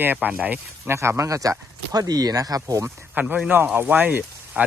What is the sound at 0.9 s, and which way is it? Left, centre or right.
Speech, right.